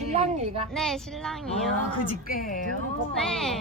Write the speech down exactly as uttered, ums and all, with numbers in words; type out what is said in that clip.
신랑이가? 네, 신랑이요. 그 직계예요? 네.